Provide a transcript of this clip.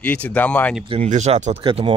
Эти дома, они принадлежат вот к этому